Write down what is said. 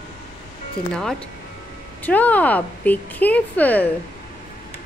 Do not drop. Be careful.